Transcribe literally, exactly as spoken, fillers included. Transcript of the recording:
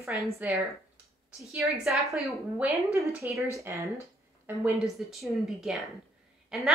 Friends there to hear exactly when do the taters end and when does the tune begin. And that